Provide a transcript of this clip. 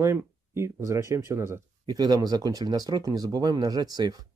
И возвращаем все назад. И когда мы закончили настройку, не забываем нажать Save.